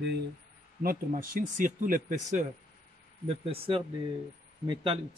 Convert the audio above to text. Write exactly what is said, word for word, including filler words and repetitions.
De notre machine, surtout l'épaisseur, l'épaisseur des métal.